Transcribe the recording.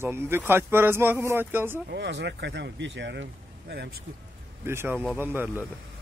Endi qaytib berasizmi aka buni aytgansiz? O ozroq qaytamiz, 5,5 beramiz-ku. 5,5lardan beriladi.